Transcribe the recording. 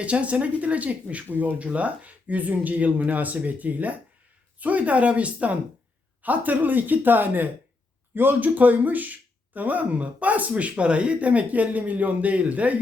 Geçen sene gidilecekmiş bu yolculuğa 100. yıl münasebetiyle. Suudi Arabistan hatırlı iki tane yolcu koymuş, tamam mı? Basmış parayı. Demek ki 50 milyon değil de